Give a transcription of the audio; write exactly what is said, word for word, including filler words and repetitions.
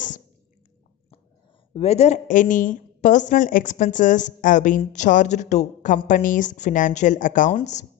Whether any personal expenses have been charged to company's financial accounts.